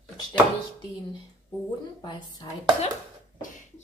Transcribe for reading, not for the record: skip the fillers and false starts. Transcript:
Jetzt stelle ich den Boden beiseite.